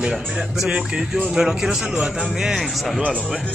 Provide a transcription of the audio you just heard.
Mira, sí, es que yo lo quiero saludar también. Salúdalo, pues.